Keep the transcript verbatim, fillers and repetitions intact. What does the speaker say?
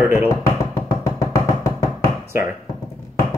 Paradiddle. Sorry.